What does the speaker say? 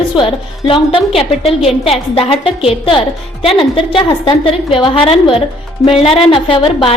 वर long term capital gain tax 10% तर त्यानंतरच्या हस्तांतरित व्यवहारांवर मिळणाऱ्या नफ्यावर 12.